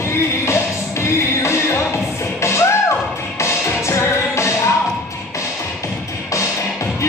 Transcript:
The experience. Turn me out.